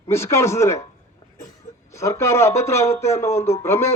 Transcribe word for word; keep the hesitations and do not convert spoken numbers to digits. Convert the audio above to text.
Miss ಕಾಣಿಸಿದ್ರೆ ಸರ್ಕಾರ ಅಭದ್ರ ಆಗುತ್ತೆ ಅನ್ನೋ ಒಂದು ಭ್ರಮೆ.